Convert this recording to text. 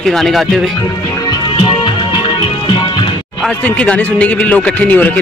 के गाने गाते हुए। आज तो इनके गाने सुनने के भी लोग इकट्ठे नहीं हो रखे।